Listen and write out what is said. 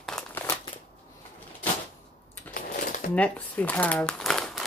Next we have